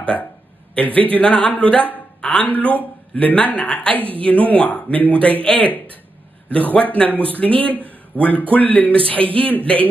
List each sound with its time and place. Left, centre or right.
0.0 s speech: left
7.8 s a sound: left
8.5 s speech: left